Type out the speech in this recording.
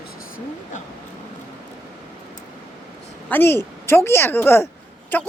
있습니다. 아니, 조기야 그거. 조금.